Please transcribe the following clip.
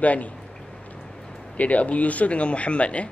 Dia ada Abu Yusuf dengan Muhammad.